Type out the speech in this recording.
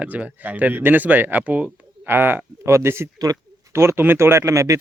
સાચી વાત. તે દિનેશભાઈ, આપું આ હવે દેશી તોડ તોડ તમે તોડા એટલે મેં બી.